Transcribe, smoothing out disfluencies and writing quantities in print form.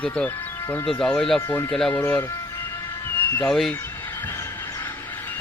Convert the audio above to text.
होतं, परंतु जावईला फोन केल्याबरोबर जावई.